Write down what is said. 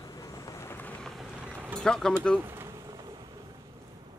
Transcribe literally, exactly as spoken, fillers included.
Truck coming through.